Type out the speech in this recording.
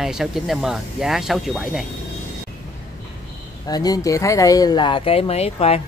269M giá 6,7 triệu này. Như anh chị thấy đây là cái máy khoan.